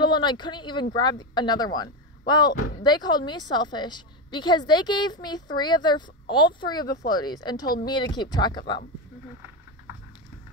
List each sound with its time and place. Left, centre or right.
0.0 s a woman's voice: centre